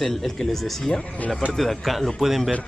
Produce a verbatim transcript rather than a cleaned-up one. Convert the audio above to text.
El, el que les decía, en la parte de acá lo pueden ver.